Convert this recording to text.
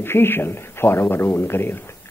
Beneficial for our own growth.